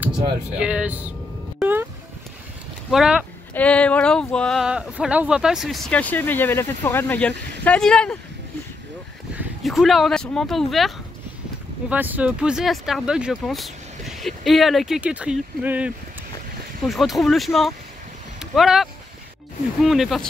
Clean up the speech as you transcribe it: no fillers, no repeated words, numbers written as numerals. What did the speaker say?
Ça va le faire. Yes. Voilà. Et voilà, on voit pas parce que je suis caché, mais il y avait la fête foraine, ma gueule. Ça va, Dylan? Du coup, là, on a sûrement pas ouvert. On va se poser à Starbucks, je pense. Et à la quéquetterie. Mais faut que je retrouve le chemin. Voilà. Du coup, on est parti.